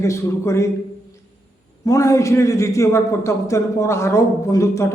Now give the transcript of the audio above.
শুরু করে মনে হয়েছিল যে দ্বিতীয়বার প্রত্যাবর্তনের পর আরও বন্ধুত্বটা।